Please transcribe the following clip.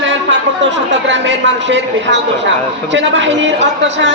পার্বত্য চট্টগ্রামের মানুষের বেহাল দশা, সেনাবাহিনীর অত্যাচার।